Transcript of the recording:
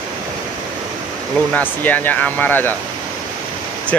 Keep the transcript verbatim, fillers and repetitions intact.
Lunasianya Amara aja.